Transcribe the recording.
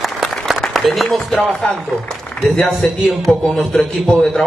Venimos trabajando desde hace tiempo con nuestro equipo de trabajo.